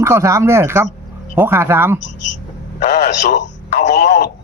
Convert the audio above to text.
093 เนี่ยครับ 653 เออ เอาผมเอา